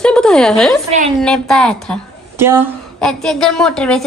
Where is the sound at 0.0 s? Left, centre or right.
Centre.